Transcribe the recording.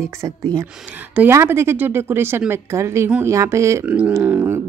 देख सकती हैं। तो यहाँ पे देखिए जो डेकोरेशन मैं कर रही हूँ, यहाँ पे।